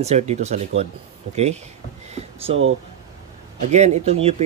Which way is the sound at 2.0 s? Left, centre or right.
Right.